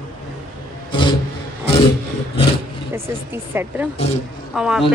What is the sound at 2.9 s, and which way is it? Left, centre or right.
A woman's voice, centre.